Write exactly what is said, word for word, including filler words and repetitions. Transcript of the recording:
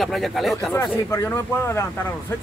La playa Caleta, no, no sé. Así, pero yo no me puedo adelantar a los hechos.